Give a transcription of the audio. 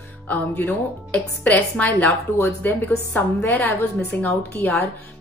express my love towards them, because somewhere I was missing out कि यार।